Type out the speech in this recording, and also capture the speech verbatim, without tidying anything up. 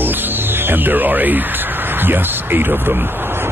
And there are eight. Yes, eight of them.